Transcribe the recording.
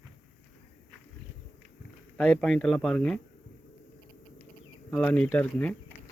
Tyre பாயிண்டெல்லாம் பாருங்கள், நல்லா நீட்டாக இருக்குங்க.